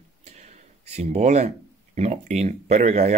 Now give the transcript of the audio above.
simbole. No, in 1.